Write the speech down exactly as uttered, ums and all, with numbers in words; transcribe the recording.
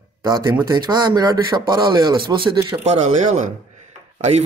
Tá? Tem muita gente que fala, ah, melhor deixar paralela. Se você deixa paralela, aí